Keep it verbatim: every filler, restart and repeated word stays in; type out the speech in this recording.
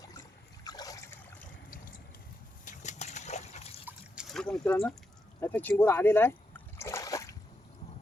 ठीक आहे मित्रांनो, आता चिंबोरा आलेला आहे.